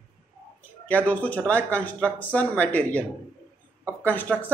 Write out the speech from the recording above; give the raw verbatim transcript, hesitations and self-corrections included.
क्या दोस्तों? छठवां है कंस्ट्रक्शन मटेरियल। अब कंस्ट्रक्शन।